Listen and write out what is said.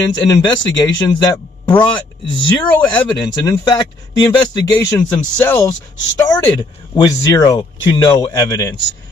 And investigations that brought zero evidence. And in fact, the investigations themselves started with zero to no evidence.